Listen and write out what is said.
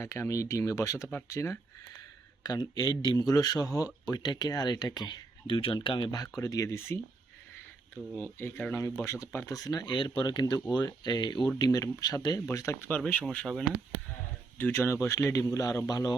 তাকে আমি ডিমে বসাতে পারছি না, কারণ এই ডিমগুলো সহ ওইটাকে আর এটাকে দুজনকে আমি ভাগ করে দিয়ে দিছি। তো এই কারণে আমি বসাতে পারতেছি না। এরপরে কিন্তু ওর ডিমের সাথে বসে থাকতে পারবে, সমস্যা হবে না। দুজনে বসলে ডিমগুলো আরও ভালো।